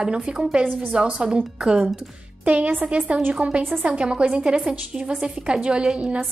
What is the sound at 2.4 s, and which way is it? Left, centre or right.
A woman's voice, right.